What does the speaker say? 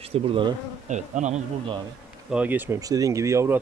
İşte buradan ha. Evet, anamız burada abi. Daha geçmemiş. Dediğin gibi yavru.